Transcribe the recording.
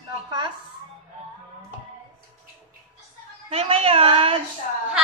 Lucas. Hi, Mayaj!